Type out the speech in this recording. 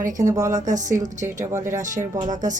এখানে বলাকা সিল্ক, যেটা বলে রাজশাহীর বলাকা।